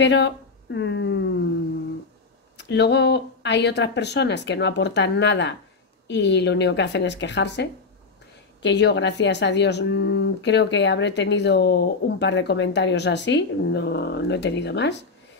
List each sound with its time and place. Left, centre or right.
0.0 s a woman's voice: left
2.5 s speech: left
8.6 s speech: left